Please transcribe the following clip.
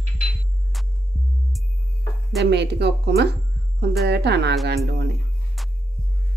දැන් මේ ටික ඔක්කොම හොඳට අනා ගන්න ඕනේ.